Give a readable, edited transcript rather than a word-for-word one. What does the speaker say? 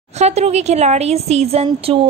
खतरों के खिलाड़ी सीजन 2।